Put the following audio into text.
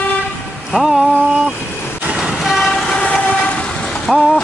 Ah. Ah.